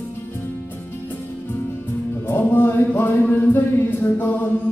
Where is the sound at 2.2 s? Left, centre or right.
Left.